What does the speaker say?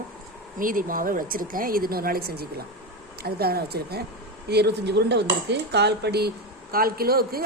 மீதி மாவை வச்சுருக்கேன். இது இன்னொரு நாளைக்கு செஞ்சுக்கலாம், அதுக்காக நான் வச்சுருக்கேன். இது 25 உருண்டை வந்திருக்கு. கால் கிலோவுக்கு.